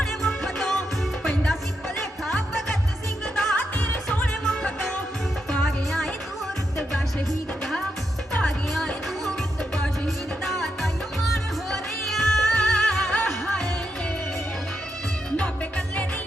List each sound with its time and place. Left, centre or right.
0.0 s music: centre
3.6 s music: left
5.6 s music: centre
8.3 s music: centre
10.4 s music: centre
11.7 s music: centre